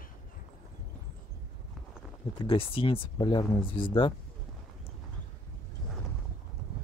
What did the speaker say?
Это гостиница «Полярная звезда».